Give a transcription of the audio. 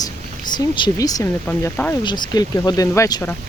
7 чи 8, не пам'ятаю вже скільки годин вечора.